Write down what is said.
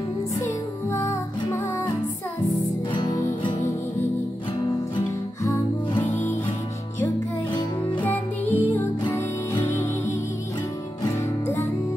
සිව්වා මා සසරේ හමු වී යුගයින් බැඳී යුගයි.